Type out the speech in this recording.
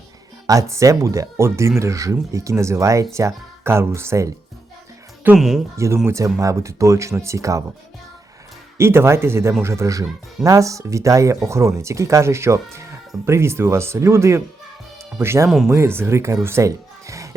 А це буде один режим, який називається Карусель. Тому, я думаю, це має бути точно цікаво. І давайте зайдемо вже в режим. Нас вітає охоронець, який каже, що "Привітствую вас, люди. Почнемо ми з гри Карусель".